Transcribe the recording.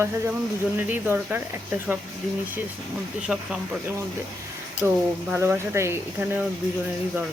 ভালোবাসা যেমন দুজনেরই দরকার একটা সব জিনিসের মধ্যে, সব সম্পর্কের মধ্যে, তো ভালোবাসাটা এখানেও দুজনেরই দরকার।